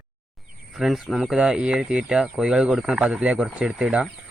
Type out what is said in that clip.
Friends, നമുക്കിതാ ഈ ഒരു തീറ്റ കോഴികൾക്ക് കൊടുക്കുന്ന പാത്രത്തിലേക്ക് കുറച്ച് എടുത്തിടാം.